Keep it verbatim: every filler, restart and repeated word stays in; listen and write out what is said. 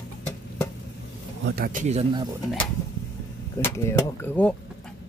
어, 다 튀겨졌나 보네. 끌게요. 끄고.